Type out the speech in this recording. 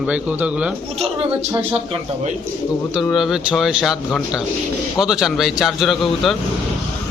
ভাই কবুতরগুলো? কবুতর উড়াবে 6-7 ঘন্টা ভাই। কবুতর উড়াবে 6-7 ঘন্টা। কত চান ভাই চার জোড়া কবুতর?